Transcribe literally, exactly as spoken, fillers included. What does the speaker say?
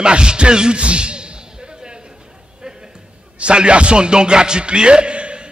Acheter des outils. Salut à son don gratuit lié.